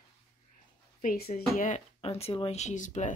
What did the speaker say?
faces yet until when she's blessed.